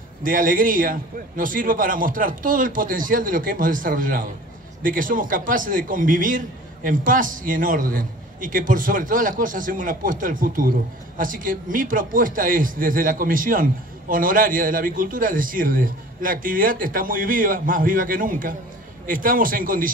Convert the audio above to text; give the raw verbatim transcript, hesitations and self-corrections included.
De alegría, nos sirve para mostrar todo el potencial de lo que hemos desarrollado, de que somos capaces de convivir en paz y en orden, y que por sobre todas las cosas hacemos una apuesta al futuro. Así que mi propuesta es, desde la Comisión Honoraria de la Avicultura, decirles, la actividad está muy viva, más viva que nunca, estamos en condiciones.